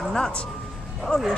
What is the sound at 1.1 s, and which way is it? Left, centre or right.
Speech, centre.